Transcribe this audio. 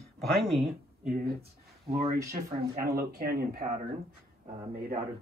Behind me is Lori Shifrin's Antelope Canyon pattern, made out of